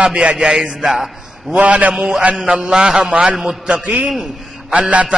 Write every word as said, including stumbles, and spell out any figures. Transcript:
بیا جایز ده. وَاعْلَمُوا أَنَّ اللَّهَ مَعَ الْمُتَّقِينَ. الله.